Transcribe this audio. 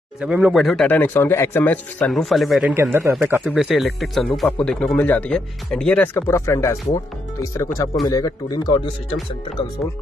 जब हम लोग बैठे हुए टाटा नेक्सॉन के XMS sunroof वाले वेरिएंट के अंदर, तो यहाँ पे काफी बड़े से इलेक्ट्रिक सनरूफ आपको देखने को मिल जाती है। एंड ये रहा इसका पूरा फ्रंट डैशबोर्ड। तो इस तरह कुछ आपको मिलेगा, टूरिन का audio system, centre console.